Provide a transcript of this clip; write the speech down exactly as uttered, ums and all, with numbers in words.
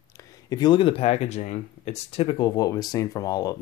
If you look at the packaging, it's typical of what we've seen from all of them.